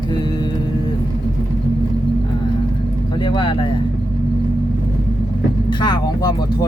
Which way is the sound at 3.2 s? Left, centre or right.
Left.